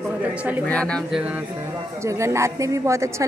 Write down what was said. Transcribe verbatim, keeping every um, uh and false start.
बहुत अच्छा लिखा। मेरा नाम जगन्नाथ है। जगन्नाथ ने भी बहुत अच्छा।